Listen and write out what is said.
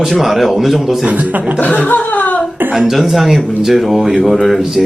보시면 알아요. 어느 정도 센지. 일단은 안전상의 문제로 이거를 이제.